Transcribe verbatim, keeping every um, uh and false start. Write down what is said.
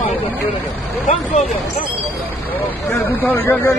Gel kurtar, gel gel.